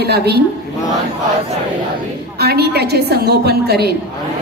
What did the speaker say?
लावीन आणि त्याचे संगोपन करेन.